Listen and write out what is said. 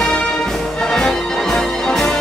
(no speech)